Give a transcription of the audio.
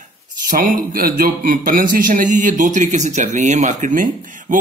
Sound जो pronunciation है जी, ये दो तरीके से चल रही है मार्केट में। वो।